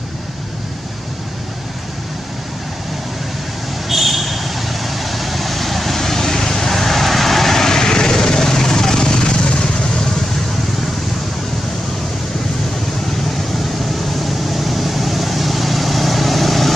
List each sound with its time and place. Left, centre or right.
3.9 s vehicle: centre; by 10.0 s left
14.2 s vehicle: centre